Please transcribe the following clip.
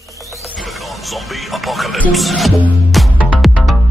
Zombie Apocalypse.